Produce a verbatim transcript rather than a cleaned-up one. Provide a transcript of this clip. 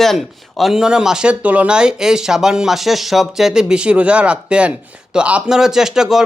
অন্যান্য মাসের তুলনায় এই শাবান মাসে সবচাইতে বেশি রোজা রাখতেন। তো আপনারাও চেষ্টা করবেন।